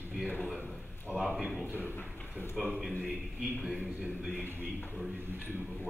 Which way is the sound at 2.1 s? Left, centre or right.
Left.